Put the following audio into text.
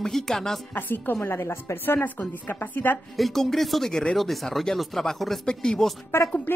Mexicanas, así como la de las personas con discapacidad, el Congreso de Guerrero desarrolla los trabajos respectivos para cumplir.